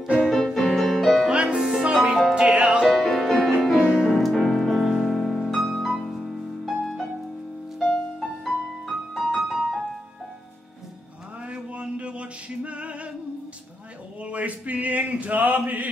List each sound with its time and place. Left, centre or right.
0.2 s music: centre
1.3 s music: centre
2.9 s music: centre
3.8 s music: centre
4.1 s music: centre
7.9 s music: centre
11.4 s music: right
14.2 s male singing: right